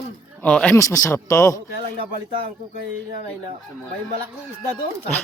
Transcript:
Oh, eh mas masarap to. Oh, kaya lang nabalitaan ko kay nanay na may malaking isda doon. Sabi.